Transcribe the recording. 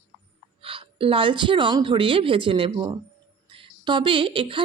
লালচে রং ধরিয়ে ভেজে নেব। তবে এখানে।